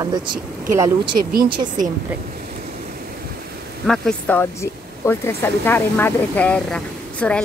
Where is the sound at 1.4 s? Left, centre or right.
Centre.